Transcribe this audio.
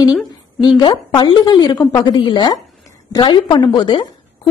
Meaning நீங்க பள்ளிகள் இருக்கும் பகுதியில டிரைவ் பண்ணும்போது.